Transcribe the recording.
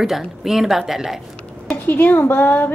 We're done. We ain't about that life. What you doing, Bubby?